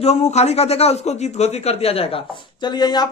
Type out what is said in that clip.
जो मुंह खाली कर देगा उसको जीत घोषित कर दिया जाएगा। चलिए यहाँ।